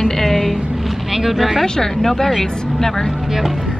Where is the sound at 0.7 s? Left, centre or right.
Centre.